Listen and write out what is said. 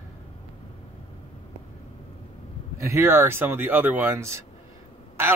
And here are some of the other ones. I